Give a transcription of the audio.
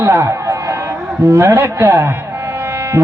ನಡಕ.